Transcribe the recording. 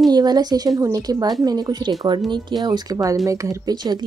ये वाला सेशन होने के बाद मैंने कुछ रिकॉर्ड नहीं किया। उसके बाद मैं घर पे चली।